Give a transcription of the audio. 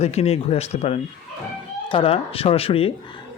তাদেরকে নিয়ে ঘুরে আসতে পারেন। তারা সরাসরি।